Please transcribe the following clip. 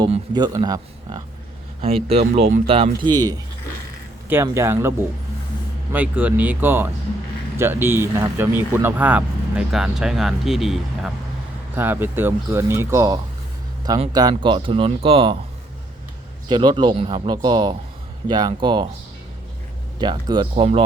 มเยอะนะครับ ให้เติมลมตามที่ แก้มยางระบุ ไม่เกินนี้ก็ จะดีนะครับ จะมีคุณภาพในการใช้งานที่ดีนะครับ ถ้าไปเติมเกินนี้ก็ ทั้งการเกาะถนนก็ จะลดลงนะครับ แล้วก็ยางก็ จะเกิดความร้อน